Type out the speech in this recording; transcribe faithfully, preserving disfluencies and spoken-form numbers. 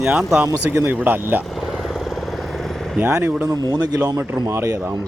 ഞാൻ താമസിക്കുന്നത് ഇവിടെ അല്ല. ഞാൻ ഇവിടുന്ന് മൂന്ന് കിലോമീറ്റർ മാറിയാണ് താമസിക്കുന്നത്.